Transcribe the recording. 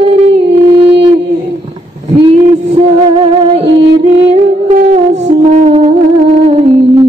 في سائر الأسماء.